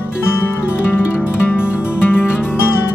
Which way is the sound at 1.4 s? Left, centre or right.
Left.